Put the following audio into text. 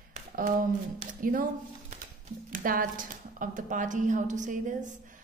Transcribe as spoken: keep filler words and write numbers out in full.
Um, you know, that of the party, how to say this?